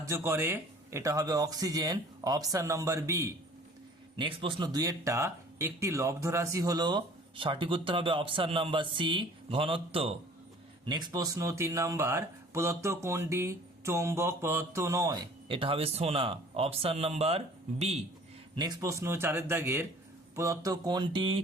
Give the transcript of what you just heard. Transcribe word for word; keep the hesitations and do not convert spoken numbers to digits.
করে? এটা হবে oxygen, option number B. Next প্রশ্ন দুইয়েরটা, একটি লব্ধ রাশি হলো? সঠিক উত্তর হবে option number C, ঘনত্ব। নেক্সট প্রশ্ন তিন নাম্বার, প্রদত্ত কোনটি চৌম্বক পদার্থ নয়? এটা হবে সোনা, option number B. Next প্রশ্ন চারের দাগের, প্রদত্ত কোনটি?